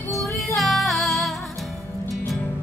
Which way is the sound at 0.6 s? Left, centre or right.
Centre.